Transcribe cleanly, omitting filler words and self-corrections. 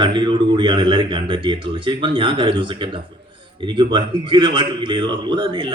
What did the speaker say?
കണ്ണീരോടുകൂടിയാണ് എല്ലാവരും കണ്ട തിയേറ്ററിൽ. ശരിക്കും പറഞ്ഞാൽ ഞാൻ കരഞ്ഞു സെക്കൻഡ് ഹാഫ്. എനിക്ക് ഭയങ്കരമായിട്ട് ഫീൽ ചെയ്തു. അതുപോലെ തന്നെ.